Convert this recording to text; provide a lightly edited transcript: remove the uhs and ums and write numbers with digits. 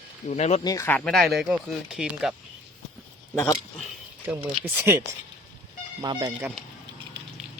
อยู่ในรถนี้ขาดไม่ได้เลยก็คือครีมกับ นะครับ เครื่องมือพิเศษ มาแบ่งกัน